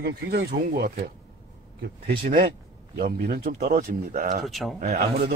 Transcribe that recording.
지금 굉장히 좋은 것 같아요. 대신에 연비는 좀 떨어집니다. 그렇죠. 네, 아무래도.